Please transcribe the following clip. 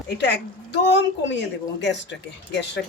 এটা একদম কমিয়ে দেবো গ্যাসটাকে।